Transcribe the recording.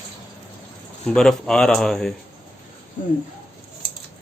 बर्फ आ रहा है.